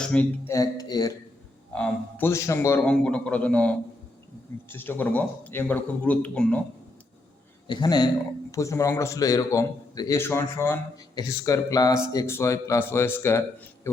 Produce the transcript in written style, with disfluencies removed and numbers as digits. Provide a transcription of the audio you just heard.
.1 এর 25 নম্বর অঙ্কটা করার জন্য চেষ্টা করব। এই অঙ্কটা খুব গুরুত্বপূর্ণ। এখানে 25 নম্বর অঙ্কটা ছিল এরকম যে এ সমান সমান x square plus x y plus y square।